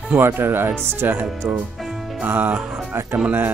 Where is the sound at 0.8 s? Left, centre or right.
Right.